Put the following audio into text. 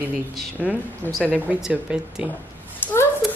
Village. We'll celebrate your birthday.